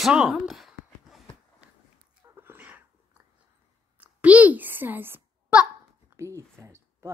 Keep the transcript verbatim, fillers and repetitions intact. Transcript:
Chomp. B says but. B says.